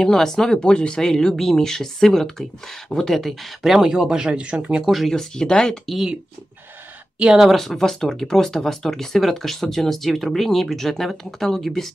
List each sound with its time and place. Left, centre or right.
0.0 s speech: centre
0.6 s speech: left; by 3.5 s centre
3.6 s speech: centre
4.8 s speech: centre
5.1 s speech: centre
7.4 s speech: centre